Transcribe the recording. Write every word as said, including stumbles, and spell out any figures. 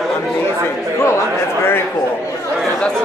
Amazing. Cool, huh? That's very cool. That's